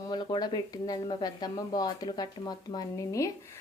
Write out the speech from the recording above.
బొమ్మలు కూడా పెట్టిందండి మా పెద్దమ్మ, బాతులు కట్ట మొత్తం అన్నీని.